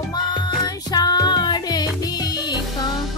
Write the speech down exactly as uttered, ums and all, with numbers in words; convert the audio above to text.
माँ शारदे। कहाँ।